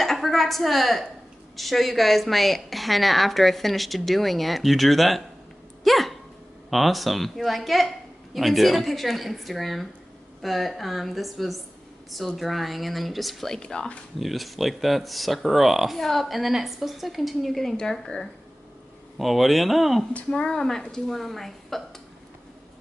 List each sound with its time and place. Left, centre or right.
0.0 s a sound: centre
1.6 s a woman's voice: centre
5.9 s hiccup: centre
6.7 s a woman's voice: centre
13.5 s speech: centre
14.2 s a woman's voice: centre
18.0 s speech: centre
19.1 s a woman's voice: centre
20.2 s a woman's voice: centre
20.6 s a woman's voice: centre